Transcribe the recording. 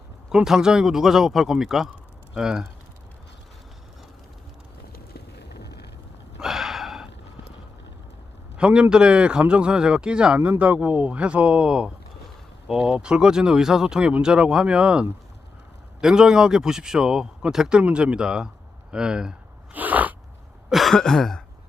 그럼 당장 이거 누가 작업할 겁니까? 예. 형님들의 감정선에 제가 끼지 않는다고 해서 불거지는 의사소통의 문제라고 하면 냉정하게 보십시오. 그건 댁들 문제입니다. 예.